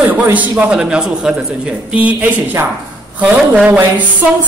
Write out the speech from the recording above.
有关于细胞核的描述何者正确？第一，A 选项，核膜为双。